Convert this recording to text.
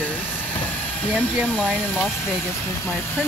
The MGM line in Las Vegas was my